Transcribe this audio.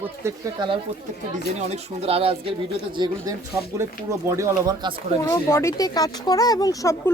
প্রত্যেকটা কালার, প্রত্যেকটা ডিজাইনই অনেক সুন্দর। আর আজকের ভিডিওতে যেগুলো দেন সবগুলো পুরো body all over কাজ করা, পুরো বডিতে কাজ করা এবং সবগুলো।